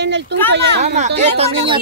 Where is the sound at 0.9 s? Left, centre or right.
Right.